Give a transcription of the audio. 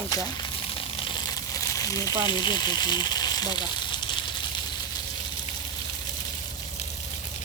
त्या मी पाणी देते ती बघा.